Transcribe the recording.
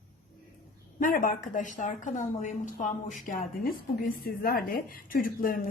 Merhaba arkadaşlar, kanalıma ve mutfağıma hoş geldiniz. Bugün sizlerle çocuklarınız